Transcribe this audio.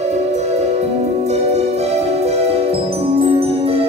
(no speech)